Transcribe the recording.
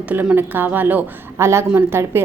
మనకు కావాలో అలాగ మనం తడిపి.